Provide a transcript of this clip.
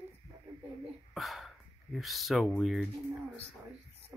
Baby. You're so weird. I know, so.